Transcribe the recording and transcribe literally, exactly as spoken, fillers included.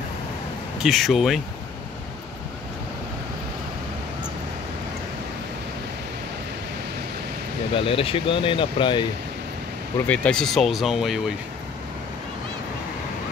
Que show, hein? E a galera chegando aí na praia aí. Aproveitar esse solzão aí hoje.